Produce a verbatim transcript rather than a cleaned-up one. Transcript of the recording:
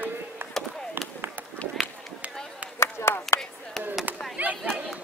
Good job.